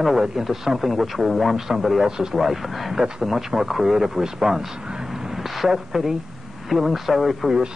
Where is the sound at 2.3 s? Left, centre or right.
Centre.